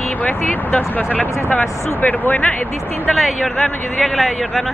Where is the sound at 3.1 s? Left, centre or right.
Centre.